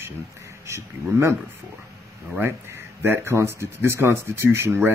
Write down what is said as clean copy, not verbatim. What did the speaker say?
Should be remembered for. All right? This Constitution